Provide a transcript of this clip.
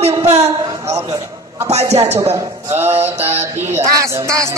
Yang 4. Apa aja coba? Tadi tas.